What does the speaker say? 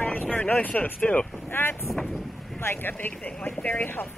It's very nice to us too. That's like a big thing, like very helpful.